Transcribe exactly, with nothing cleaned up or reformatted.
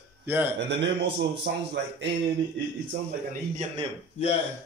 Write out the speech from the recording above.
Yeah. And the name also sounds like any. It, it sounds like an Indian name. Yeah.